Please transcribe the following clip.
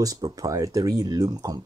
Proprietary Lume.